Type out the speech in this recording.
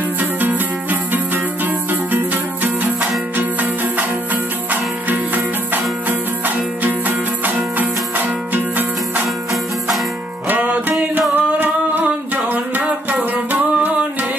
دلارام جان قربان.